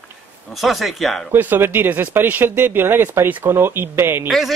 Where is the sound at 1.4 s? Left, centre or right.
Right.